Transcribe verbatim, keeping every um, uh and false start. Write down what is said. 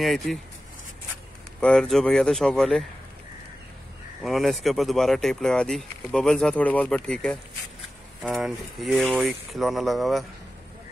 आई थी, पर जो भैया थे शॉप वाले उन्होंने इसके ऊपर दोबारा टेप लगा दी, तो बबल्स है थोड़े बहुत, बट ठीक है। एंड ये वही खिलौना लगा हुआ है।